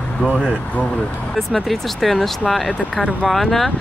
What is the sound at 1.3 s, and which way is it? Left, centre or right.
Speech, centre.